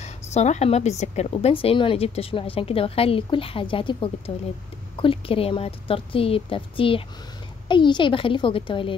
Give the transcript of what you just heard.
الصراحة ما بتذكر وبنسى انه أنا جبت شنو، عشان كده بخلي كل حاجاتي فوق التواليت، كل كريمات الترطيب، تفتيح، اي شيء بخليه فوق التواليت.